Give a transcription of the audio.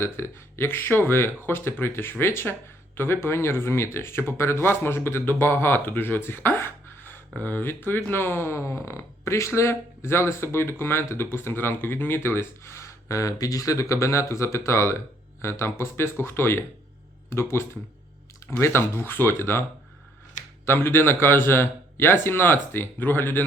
Якщо ви хочете пройти швидше, то ви повинні розуміти, що поперед вас може бути багато дуже оцих а. Відповідно, прийшли, взяли з собою документи, допустимо, зранку відмітились, підійшли до кабінету, запитали там по списку, хто є. Допустимо, ви там 200, да? Там людина каже: "Я 17-й", друга людина.